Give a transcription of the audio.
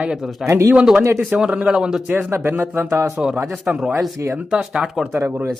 And ಈ ಒಂದು 187 ರನ್ಗಳ ಒಂದು ಚೇಸ್ ನ ಬೆನ್ನತ್ತಂತಹ ಸೊ ರಾಜಸ್ಥಾನ್ ರಾಯಲ್ಸ್ ಗೆ ಎಂತ ಸ್ಟಾರ್ಟ್ ಕೊಡ್ತಾರೆ ಗುರು.